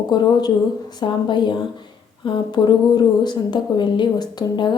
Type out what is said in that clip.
ఒకరోజు సాంబయ్య పొరుగూరు సంతకు వెళ్ళి వస్తుండగా.